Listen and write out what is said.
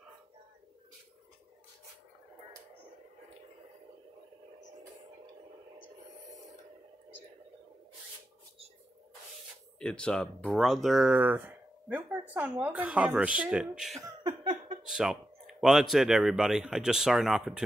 It's a Brother It works on woven cover stitch. So, well, that's it, everybody. I just saw an opportunity.